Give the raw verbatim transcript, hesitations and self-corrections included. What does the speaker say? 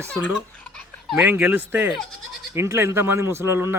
చేస్తుండు. మేము గెలిస్తే ఇంట్లో ఎంతమంది ముసలోళ్ళు ఉన్నా.